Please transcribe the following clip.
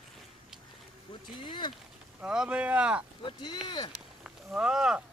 कोठी। हाँ भैया। कोठी। हाँ।